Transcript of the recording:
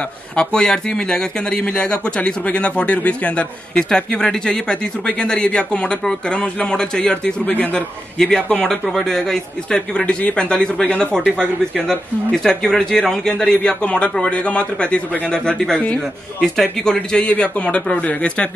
आपको ARC मिल जाएगा इसके अंदर, ये मिल जाएगा आपको 40 रुपए के अंदर, 40 रुपीज के अंदर। इस टाइप की वैरायटी चाहिए 35 रुपए के अंदर, ये भी आपको मॉडल करण औजला मॉडल चाहिए 38 रुपए के अंदर, ये भी आपको मॉडल प्रोवाइड हो जाएगा। इस टाइप की वैरायटी चाहिए 45 रुपए के अंदर, 45 रुपीज के अंदर। इस टाइप की वैरायटी चाहिए राउंड के अंदर, ये भी आपको मॉडल प्रोवाइड होगा मात्र 35 रुपए के अंदर, 35 रुपीज के अंदर। इस टाइप की क्वालिटी चाहिए, ये भी आपको मॉडल प्रोवाइड होगा। इस टाइप।